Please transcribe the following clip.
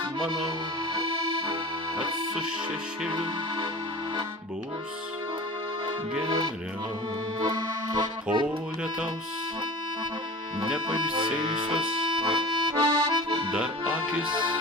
Manau, kad su šešėliu bus geriau. Po lietaus nepailsėjusios dar akys.